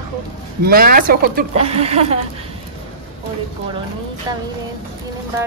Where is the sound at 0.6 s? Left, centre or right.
Right.